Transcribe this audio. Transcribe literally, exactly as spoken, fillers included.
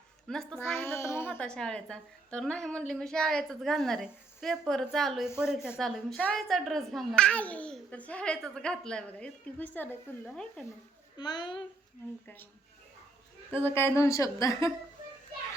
नसतं सांगितलं तर मग होता शाळेचा, तर नाही म्हणले मी शाळेचाच घालणार आहे, पेपर चालू आहे, परीक्षा चालू आहे, मी शाळेचा ड्रेस घालणार आहे. तर शाळेचाच घातलाय बघा. इतकी हुशार आहे पिल्लू, आहे का नाही? मग मग काय, तुझं काय दोन शब्द?